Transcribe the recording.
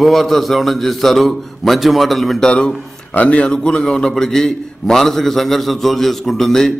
శుభవార్త శ్రవణం చేస్తారు. మంచి మాటలు వింటారు. అన్ని అనుకూలంగా ఉన్నప్పటికీ మానసిక సంఘర్షణ చోటు చేసుకుంటుంది.